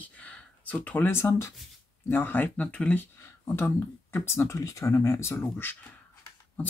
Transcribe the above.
So tolle sind. Ja, Hype natürlich. Und dann gibt es natürlich keine mehr, ist ja logisch.